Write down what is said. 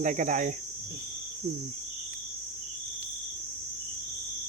ใดก็ได้